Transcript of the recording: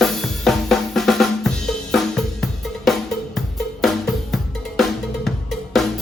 (no speech)